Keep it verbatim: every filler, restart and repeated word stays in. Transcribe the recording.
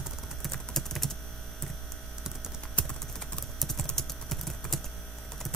(no speech)